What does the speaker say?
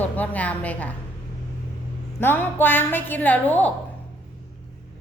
ดงดงามเลยค่ะ น้องกวางไม่กินเหรอลูก?